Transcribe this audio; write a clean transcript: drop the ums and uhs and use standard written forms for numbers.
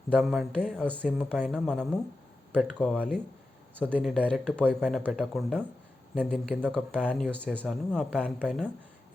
దమ్ అంటే ఆ సిమ్ పైన మనము పెట్టుకోవాలి. సో దీన్ని డైరెక్ట్ పొయ్యి పైన పెట్టకుండా నేను దీని కింద ఒక ప్యాన్ యూస్ చేశాను. ఆ ప్యాన్ పైన.